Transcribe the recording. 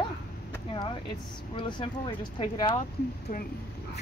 You know, it's really simple. You just take it out, put in.